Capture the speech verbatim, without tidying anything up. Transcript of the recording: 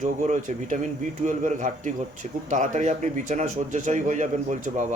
যোগও রয়েছে, vitamin B টুয়েলভের ঘাটতি ঘটছে, খুব তাড়াতাড়ি আপনি বিছানা শয্যাশায়ী হয়ে যাবেন বলছে বাবা।